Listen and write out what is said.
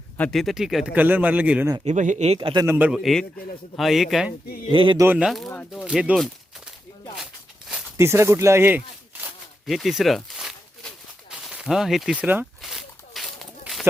हां, ते तर ठीक आहे. कलर मारायला गेलो ना. हे बघ, हे एक आता नंबर बघ, एक, हा एक आहे. हे दोन ना, हे दोन. तिसरं कुठलं? हे तिसरं. हां, हे तिसरं.